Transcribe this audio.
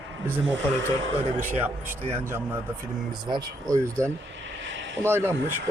Bizim operatör öyle bir şey yapmıştı. Yan camlarda filmimiz var. O yüzden onaylanmış.